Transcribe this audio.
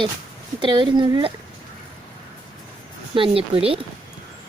ഇത്ര ഒരു നുള്ള് മഞ്ഞൾപ്പൊടി.